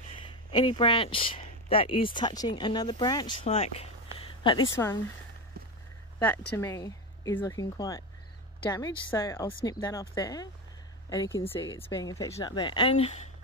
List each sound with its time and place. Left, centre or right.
0.3 s speech: centre
6.1 s speech: centre